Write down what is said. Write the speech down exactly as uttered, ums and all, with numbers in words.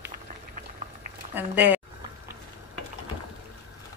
And then,